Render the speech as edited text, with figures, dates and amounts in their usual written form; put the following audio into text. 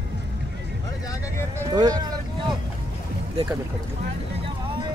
तो देखा देखा।